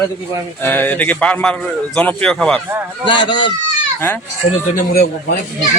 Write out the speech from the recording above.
এটা কি বার্মার জনপ্রিয় খাবার? না, এটা হ্যাঁ। জন্য মুড়ে অনেক।